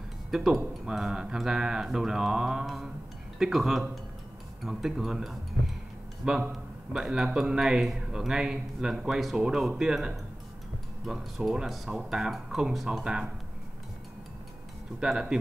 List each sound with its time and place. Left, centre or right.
0.3 s speech: centre
0.8 s mantra: centre
2.6 s speech: centre
4.6 s mantra: centre
11.1 s speech: centre
12.0 s mantra: centre
15.0 s mantra: centre